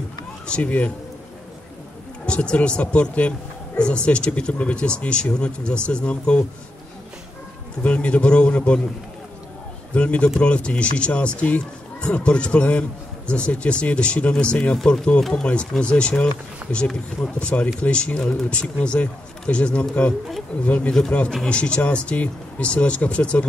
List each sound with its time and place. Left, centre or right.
0.5 s speech: left
2.2 s speech: left
7.8 s speech: left
9.9 s speech: left
15.1 s speech: centre
15.4 s speech: left